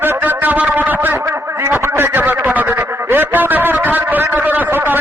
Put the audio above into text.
তোদের জন্য আমার মনে হয় জীবনটাই যাবে কোনোদিন। এমন এমন কাজ করি না তোরা সকালে।